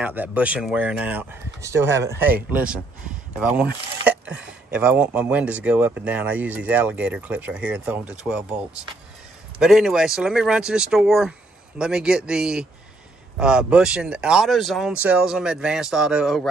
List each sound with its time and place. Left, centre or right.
0.0 s speech: right
1.6 s speech: right
2.1 s speech: right
3.3 s speech: centre
4.7 s speech: right
8.2 s speech: centre
14.4 s speech: centre
15.0 s speech: right
15.2 s speech: centre